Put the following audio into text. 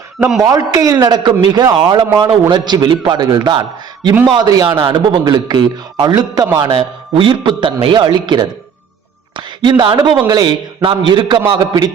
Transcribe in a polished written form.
நம் வாழ்க்கையில் நடக்கும் மிக ஆழமான உணர்ச்சி வெளிப்பாடுகள் தான் இம்மாதிரியான அனுபவங்களுக்கு அழுத்தமான உயிர்ப்புத்தன்மையை அளிக்கிறது. இந்த அனுபவங்களை நாம் இறுக்கமாக பிடித்து